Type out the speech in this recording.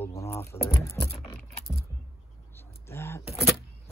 Old one off of there. Just like that.